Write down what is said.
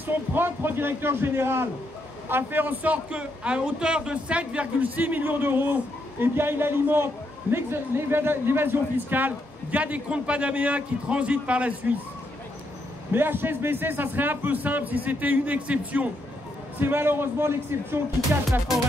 Son propre directeur général a fait en sorte qu'à hauteur de 7,6 millions d'euros, eh bien, il alimente l'évasion fiscale via des comptes panaméens qui transitent par la Suisse. Mais HSBC, ça serait un peu simple si c'était une exception. C'est malheureusement l'exception qui cache la forêt.